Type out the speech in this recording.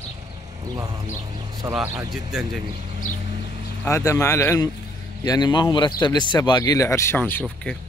الله الله الله، صراحة جدا جميل. هذا مع العلم يعني ما هو مرتب لسه، باقي له عرشان. شوف كيف.